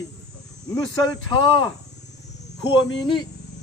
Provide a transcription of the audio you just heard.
Nusal ṭha khuami nih.